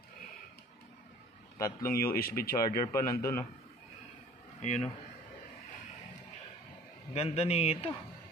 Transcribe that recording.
Tatlong USB charger pa nandun, oh. Ayun, oh. Ganda nito.